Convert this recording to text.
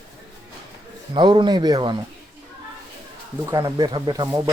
નવરું નહીં બેહવાનું. દુકાને બેઠા બેઠા મોબાઈલ.